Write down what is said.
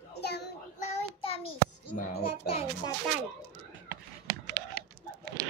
Mau tamis. Mau tamis. Tatan.